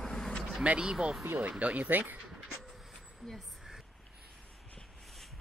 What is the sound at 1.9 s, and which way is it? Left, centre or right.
Speech, right.